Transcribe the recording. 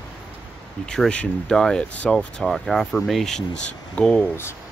Nutrition, diet, self-talk, affirmations, goals.